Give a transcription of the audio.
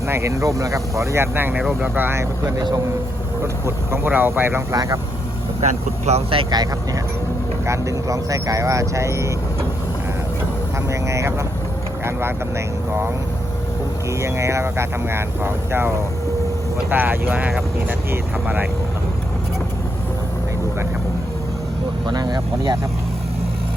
นั่งเห็นร่มแล้วครับขออนุญาตนั่งในร่มแล้วก็ให้เพื่อนๆได้ชมรถขุดของพวกเราไปพลางๆครับกับการขุดคลองไส้ไก่ครับนี่ฮะ การดึงคลองไส้ไก่ว่าใช้ ทำยังไงครับเนาะการวางตำแหน่งของปุ้งกียังไงแล้วก็การทำงานของเจ้า คูโบต้ายู5ครับมีหน้าที่ทำอะไรเนาะ ให้ดูกันครับผม ขอนั่งครับขออนุญาตครับ